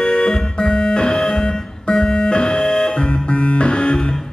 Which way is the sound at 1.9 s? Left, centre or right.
Centre.